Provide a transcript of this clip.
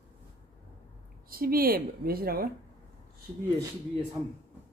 12에 몇이라고요? 12에 12에 3.